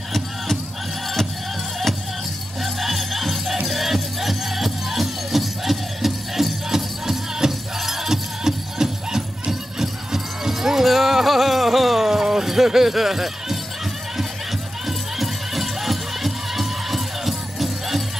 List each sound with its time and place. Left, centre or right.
2.6 s music: centre
6.7 s music: centre
7.8 s music: centre
8.5 s music: centre
14.9 s music: centre